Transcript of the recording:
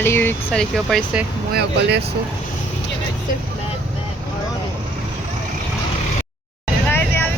Rickshaw দেখিব পাৰিছে, মই অকলে আছোঁ।